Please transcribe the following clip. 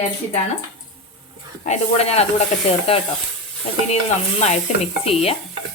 വിചാരിച്ചിട്ടാണ് അതിന്റെ കൂടെ ഞാൻ അതുകൂടെ ഒക്കെ ചേർക്കാം കേട്ടോ. പിന്നെ ഇത് നന്നായിട്ട് മിക്സ് ചെയ്യുക.